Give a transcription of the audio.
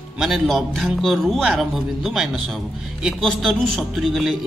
ମାନେ ଲବ୍ଧାଙ୍କରୁ ଆରମ୍ଭ ବିନ୍ଦୁ ମାଇନସ୍ ହେବ। 71ରୁ 70 ଗଲେ।